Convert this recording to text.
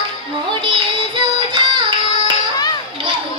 മോടിയിൽ.